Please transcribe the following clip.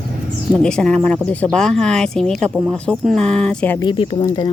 Mag-isa na naman ako dito sa bahay. Si Mika pumasok na. Si Habibi pumunta ng